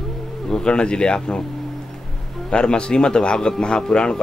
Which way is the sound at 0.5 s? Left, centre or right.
Left.